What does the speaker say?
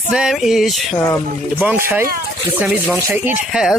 Name is bonsai. This name is bonsai. It has